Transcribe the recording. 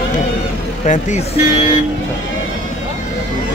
35।